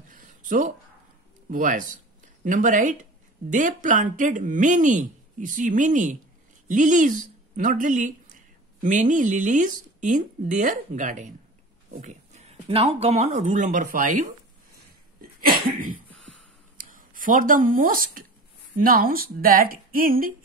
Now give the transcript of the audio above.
So voice. Number 8, they planted many, you see, many lilies, not lily, many lilies in their garden. Okay. Now come on rule number 5. For the most nouns that end